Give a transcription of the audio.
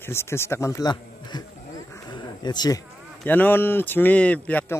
Kils kils dakmanpila. Iachi. Ianon chingni biap.